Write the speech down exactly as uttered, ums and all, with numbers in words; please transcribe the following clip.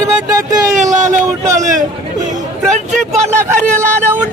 అంటే ఇలానే ఉండాలి, ఫ్రెండ్షిప్ అన్నా కానీ ఇలానే ఉండాలి.